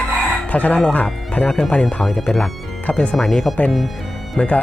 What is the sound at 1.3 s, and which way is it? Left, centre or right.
Speech, left.